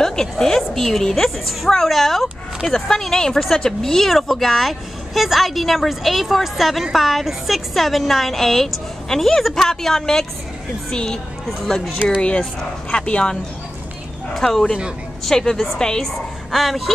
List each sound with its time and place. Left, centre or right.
0.0 s a woman's voice: centre
12.9 s a woman's voice: centre
14.3 s a woman's voice: centre
16.5 s a woman's voice: centre